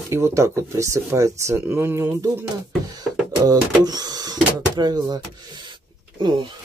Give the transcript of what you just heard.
И вот так вот присыпается, но неудобно. Торф, как правило, ну,